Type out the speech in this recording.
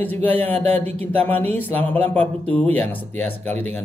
Juga yang ada di Kintamani, selamat malam Pak Putu yang setia sekali dengan